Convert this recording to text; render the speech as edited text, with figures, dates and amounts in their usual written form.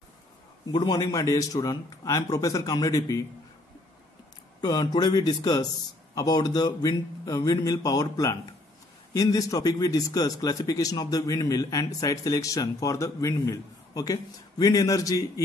Good morning, my dear student. I am Professor Kamble DP. Today we discuss about the windmill power plant. In this topic, we discuss classification of the windmill and site selection for the windmill. Okay, wind energy.